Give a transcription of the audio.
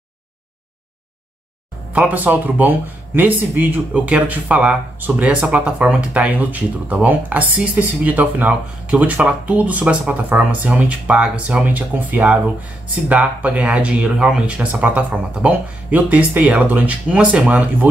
Fala pessoal, tudo bom? Nesse vídeo eu quero te falar sobre essa plataforma que tá aí no título, tá bom? Assista esse vídeo até o final, que eu vou te falar tudo sobre essa plataforma, se realmente paga, se realmente é confiável, se dá pra ganhar dinheiro realmente nessa plataforma, tá bom? Eu testei ela durante uma semana e vou